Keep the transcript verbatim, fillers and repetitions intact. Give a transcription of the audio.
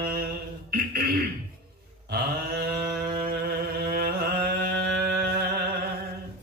ఆ.